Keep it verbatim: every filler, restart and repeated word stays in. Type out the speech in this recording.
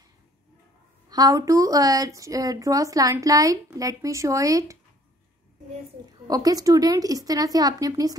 How to uh, uh, draw slant line? Let me show it. Okay student, इस तरह से आपने अपनी।